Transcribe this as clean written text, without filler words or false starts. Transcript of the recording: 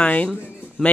May.